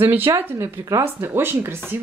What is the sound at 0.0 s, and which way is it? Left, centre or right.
Speech, right.